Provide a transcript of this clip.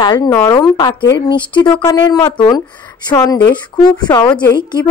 নরম পাকের মিষ্টি দোকানের মতন সন্দেশ খুব সহজেই।